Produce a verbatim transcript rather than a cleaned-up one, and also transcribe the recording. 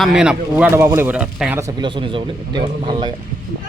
Main পূৰা দবাব লাগিব। টেঙা এটা চেপি লৈছোঁ নিজৰ বুলি, এতিয়া ভাল লাগে।